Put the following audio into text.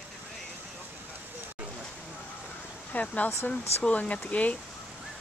Have Nelson schooling at the gate.